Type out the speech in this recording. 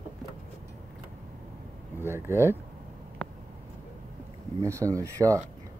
Is that good? Missing the shot.